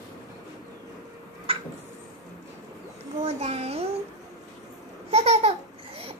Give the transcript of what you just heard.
Go down.